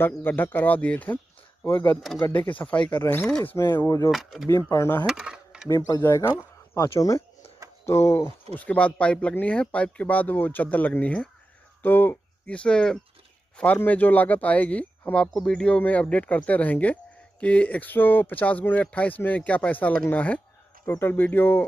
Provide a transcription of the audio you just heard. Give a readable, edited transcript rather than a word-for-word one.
गड्ढा करवा दिए थे, वो गड्ढे की सफाई कर रहे हैं। इसमें वो जो बीम पड़ना है, बीम पड़ जाएगा पाँचों में, तो उसके बाद पाइप लगनी है, पाइप के बाद वो चद्दर लगनी है। तो इस फार्म में जो लागत आएगी हम आपको वीडियो में अपडेट करते रहेंगे कि 150 गुणे 28 में क्या पैसा लगना है। Total video.